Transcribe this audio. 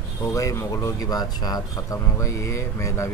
हो गई, मुग़लों की बादशाहत ख़त्म हो गई। ये मेला भी।